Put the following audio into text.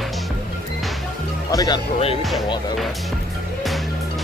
Oh, they got a parade. We can't walk that way.